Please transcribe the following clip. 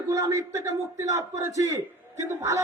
গোলামির থেকে মুক্তি লাভ করেছি, কিন্তু ভালো।